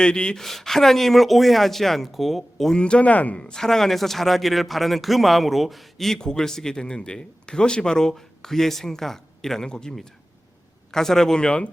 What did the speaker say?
요엘이 하나님을 오해하지 않고 온전한 사랑 안에서 자라기를 바라는 그 마음으로 이 곡을 쓰게 됐는데 그것이 바로 그의 생각이라는 곡입니다. 가사를 보면.